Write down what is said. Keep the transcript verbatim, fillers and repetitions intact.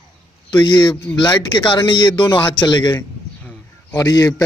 तो ये लाइट के कारण ही ये दोनों हाथ चले गए। हाँ। और ये।